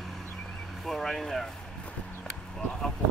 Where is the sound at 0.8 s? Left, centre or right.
Centre.